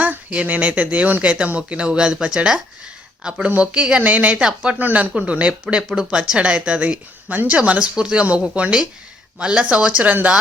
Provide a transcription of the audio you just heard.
ఇక నేనైతే దేవునికి అయితే మొక్కిన ఉగాది పచ్చడ అప్పుడు మొక్కి ఇక నేనైతే అప్పటి నుండి అనుకుంటున్నా ఎప్పుడెప్పుడు పచ్చడి అవుతుంది. మంచిగా మనస్ఫూర్తిగా మొక్కుకోండి, మళ్ళా సంవత్సరం.